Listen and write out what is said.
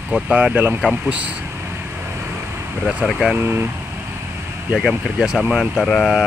Kota dalam kampus berdasarkan piagam kerjasama antara